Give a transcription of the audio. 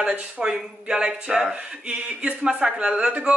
Gadać w swoim dialekcie i jest masakra, dlatego.